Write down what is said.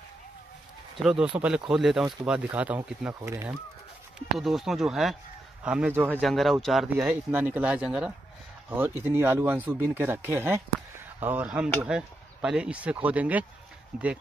चलो दोस्तों पहले खोद लेता हूँ, उसके बाद दिखाता हूँ कितना खोदे हैं हम। तो दोस्तों जो है हमने जो है जंगरा उचार दिया है, इतना निकला है जंगरा और इतनी आलू आंसू बीन के रखे हैं। और हम जो है पहले इससे खोदेंगे, देख।